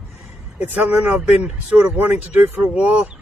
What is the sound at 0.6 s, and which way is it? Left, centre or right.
Speech, right.